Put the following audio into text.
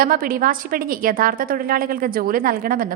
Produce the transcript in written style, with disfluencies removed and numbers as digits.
ഉടമ പിടിവാശി വെടിഞ്ഞ് യഥാർത്ഥ തൊഴിലാളികൾക്ക് ജോലി നൽകണമെന്നും.